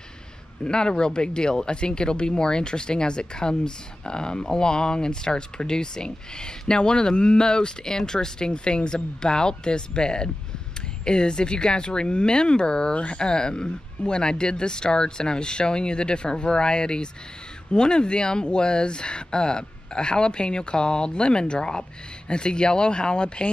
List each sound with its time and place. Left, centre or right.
0.7 s speech: left
12.9 s speech: left
13.2 s speech: left